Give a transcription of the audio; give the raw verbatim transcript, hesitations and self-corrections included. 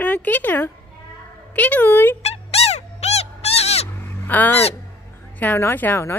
À, Kiết hả? Kiết ơi. Ờ, sao nói sao nói.